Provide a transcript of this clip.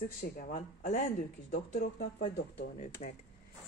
Szüksége van a leendő kis doktoroknak vagy doktornőknek.